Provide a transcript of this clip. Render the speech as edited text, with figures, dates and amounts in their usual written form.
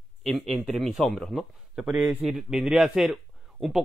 entre mis hombros, ¿no? Se podría decir, vendría a ser un poco.